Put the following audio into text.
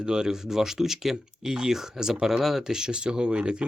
доларів два штучки і їх запаралелити, що з цього вийде. Крім